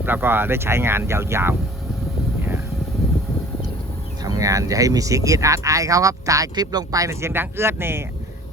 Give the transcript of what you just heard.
แล้วก็ได้ใช้งานยาวๆ เนี่ย ทำงานอย่าให้มีเสียงเอียดอาดอายเขาครับถ่ายคลิปลงไปในเสียงดังเอื้อดนี่